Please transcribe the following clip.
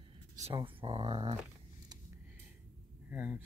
So far. And